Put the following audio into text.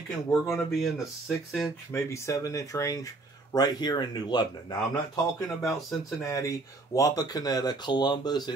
We're going to be in the 6-inch, maybe 7-inch range right here in New Lebanon. Now, I'm not talking about Cincinnati, Wapakoneta, Columbus,